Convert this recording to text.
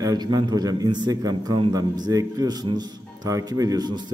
Ercüment Hocam Instagram kanalından bizi ekliyorsunuz, takip ediyorsunuz.